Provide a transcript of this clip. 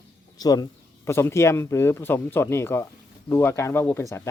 ส่วนผสมเทียมหรือผสมสดนี่ก็ดูอาการว่าวัวเป็นสัตว์